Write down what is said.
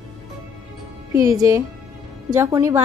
ফ্রিজে। যখনই।